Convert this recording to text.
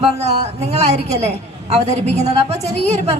അപ്പം നിങ്ങളായിരിക്കല്ലേ അവതരിപ്പിക്കുന്നത്? അപ്പോൾ ചെറിയൊരു.